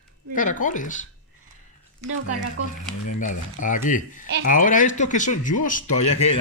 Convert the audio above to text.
Caracoles. No, caracol. No, nada. Aquí. Ahora estos que son. Dios, todavía queda.